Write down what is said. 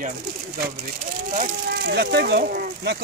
Dobrych, tak? I dlatego na